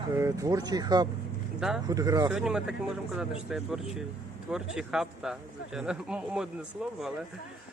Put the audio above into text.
Творчий хаб Да. Худграф. Сьогодні ми так і можемо казати, що це є творчий хаб, та, звичайно, модне слово, але.